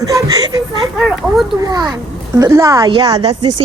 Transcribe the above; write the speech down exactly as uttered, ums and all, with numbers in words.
This is like our old one. La, yeah, that's the same.